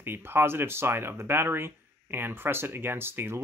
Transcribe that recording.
The positive side of the battery and press it against the